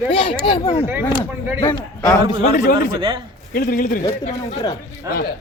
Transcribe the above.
வந்துருச்சு வந்துருச்சு. இழுத்துருங்க இழுத்துருங்க. விட்டுறேன்.